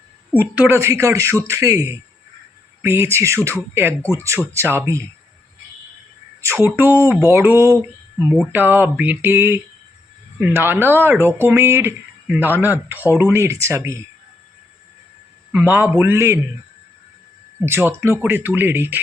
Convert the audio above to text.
উত্তরাধিকার সূত্রে পেয়েছি শুধু একগুচ্ছ চাবি, ছোট বড় মোটা বেঁটে নানা রকমের নানা ধরনের চাবি। মা বললেন, যত্ন করে তুলে রেখে।